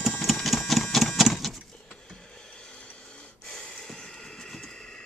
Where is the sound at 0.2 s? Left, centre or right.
Centre.